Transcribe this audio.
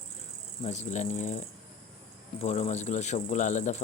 মাছগুলা নিয়ে বড় মাছগুলো সবগুলো আলাদা।